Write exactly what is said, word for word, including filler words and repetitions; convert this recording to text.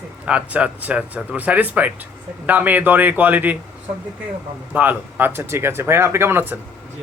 আচ্ছা আচ্ছা আচ্ছা, তোমার স্যাটিসফাইড দামে দরে কোয়ালিটি? সব দিক থেকে ভালো। ভালো। আচ্ছা ঠিক আছে। ভাইয়া, আপনি কেমন আছেন?